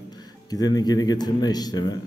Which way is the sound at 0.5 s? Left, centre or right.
Centre.